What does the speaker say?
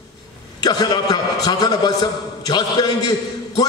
क्या ख्याल आपका? खाकान अब्बासी साहब जहाज पे आएंगे? कोई।